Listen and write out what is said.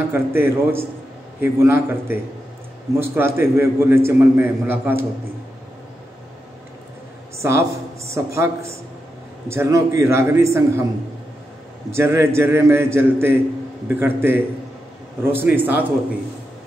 करते रोज ही गुनाह करते, मुस्कुराते हुए गुल चमन में मुलाकात होती। साफ सफाक झरनों की रागनी संग हम, जर्रे जर्रे में जलते बिखरते रोशनी साथ होती।